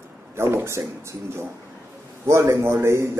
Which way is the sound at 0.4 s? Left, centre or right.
Right.